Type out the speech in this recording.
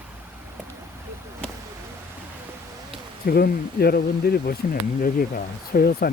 지금 여러분들이 보시는 여기가 소요산.